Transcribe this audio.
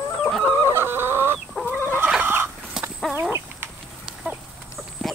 (no speech)